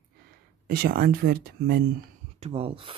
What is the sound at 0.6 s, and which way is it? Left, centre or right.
Speech, right.